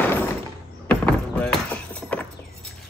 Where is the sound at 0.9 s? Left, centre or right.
Centre.